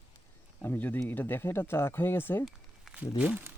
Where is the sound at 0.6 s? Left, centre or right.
Left.